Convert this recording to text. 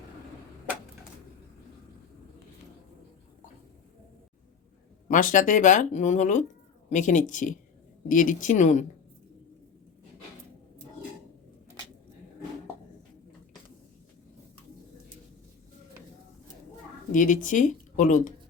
মাছটাতে এবার নুন হলুদ মেখে নিচ্ছি। দিয়ে দিচ্ছি নুন, দিয়ে দিচ্ছি হলুদ।